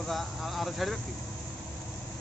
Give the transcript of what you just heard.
আর ছাড়বে কি?